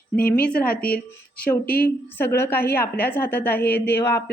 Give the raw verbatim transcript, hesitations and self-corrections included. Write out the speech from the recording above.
नेहमीच राहतील. शेवटी सगळं काही आपल्याच हातात आहे. देव आपल्या.